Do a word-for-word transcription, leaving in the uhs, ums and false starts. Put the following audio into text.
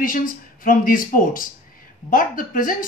From these ports. But the present